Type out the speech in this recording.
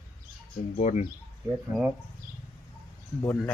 บน 76 บน